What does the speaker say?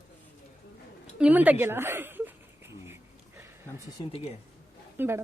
ನಿಮ್ಮನ್ ತೆಗಿಯಲ್ಲ. ನಮ್ಮ ಶಿಷ್ಯಂತಿಗೆ. ಬೇಡ.